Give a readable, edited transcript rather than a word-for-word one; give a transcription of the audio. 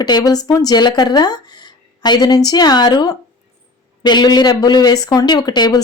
Table spoon జీలకర్ర, 5 నుంచి 6 వెల్లుల్లి రెబ్బలు వేసుకోండి. 1 టేబుల్